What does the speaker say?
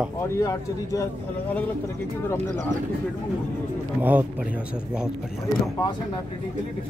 और ये आर्चरी जो है अलग अलग तरीके की उधर हमने लगा रखी है फील्ड में, वो। बहुत बढ़िया सर, बहुत बढ़िया। ये कंपास है मैप रीडिंग के लिए।